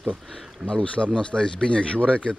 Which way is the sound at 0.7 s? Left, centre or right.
Left.